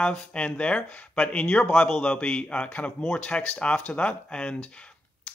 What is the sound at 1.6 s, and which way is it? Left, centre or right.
Speech, left.